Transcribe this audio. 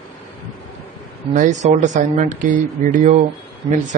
नई solved assignment की video मिल सके।